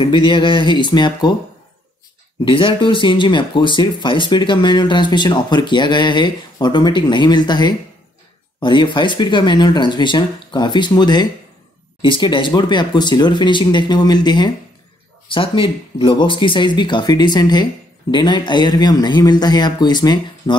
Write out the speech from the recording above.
भी दिया गया है। इसमें आपको Dzire tour CNG में आपको सिर्फ 5 स्पीड का manual transmission offer किया गया है, ऑटोमेटिक नहीं मिलता है। और ये 5 स्पीड का मैनुअल ट्रांसमिशन काफ़ी स्मूथ है। इसके डैशबोर्ड पे आपको सिल्वर फिनिशिंग देखने को मिलती है। साथ में ग्लोबॉक्स की साइज भी काफ़ी डिसेंट है। Day night IRVM नहीं मिलता है आपको इसमें।